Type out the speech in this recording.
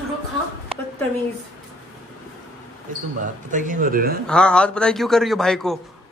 हाँ बदतमीज। ये तुम बात पता क्यों कर रहे हो? हाँ हाथ पता है क्यों कर रही हो भाई को?